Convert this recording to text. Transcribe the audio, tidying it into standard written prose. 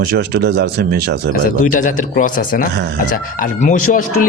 মহিষ Australia jersey মিশ আছে। আচ্ছা, দুইটা জাতের ক্রস আছে না? হ্যাঁ। আচ্ছা, আর মহিষ অস্ট্রেলিয়া।